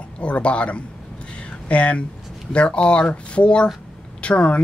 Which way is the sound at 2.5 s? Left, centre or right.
Left.